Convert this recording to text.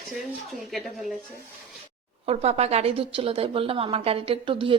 চুল কেটে ফেলেছে। ওর পাপা গাড়ি ধুচ্ছিল, তাই বললাম আমার গাড়িটা একটু ধুয়ে।